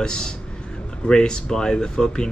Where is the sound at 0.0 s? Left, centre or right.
Centre.